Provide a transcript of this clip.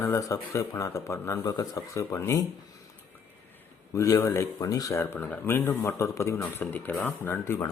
சேனலை சப்ஸ்கிரைப் பண்ணாத நண்பர்கள் சப்ஸ்கிரைப் பண்ணி வீடியோவை லைக் பண்ணி ஷேர் பண்ணுங்கள். மீண்டும் மற்றொரு பதிவு நாம் சந்திக்கலாம். நன்றி, வணக்கம்.